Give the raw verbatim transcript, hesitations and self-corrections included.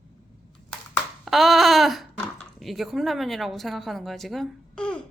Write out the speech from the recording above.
아! 이게 컵라면이라고 생각하는 거야, 지금? 응.